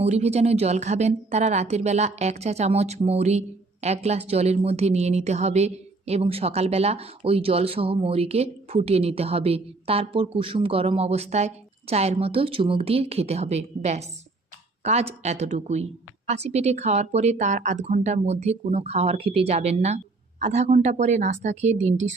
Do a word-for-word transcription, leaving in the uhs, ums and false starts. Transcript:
মৌরি ভেজানো জল খাবেন তারা রাতের বেলা এক চা চামচ মৌরি এক গ্লাস জলের মধ্যে নিয়ে নিতে হবে এবং সকালবেলা ওই জলসহ মৌরিকে ফুটিয়ে নিতে হবে। তারপর কুসুম গরম অবস্থায় চায়ের মতো চুমুক দিয়ে খেতে হবে। ব্যাস, কাজ এতটুকুই। বাসি পেটে খাওয়ার পরে তার আধ ঘন্টার মধ্যে কোনো খাবার খেতে যাবেন না। আধা ঘন্টা পরে নাস্তা খেয়ে দিনটি।